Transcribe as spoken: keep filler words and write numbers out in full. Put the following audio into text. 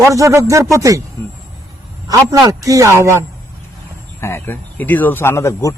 পর্যটকদের প্রতি আপনার কি আহ্বান? হ্যাঁ, it is also another good.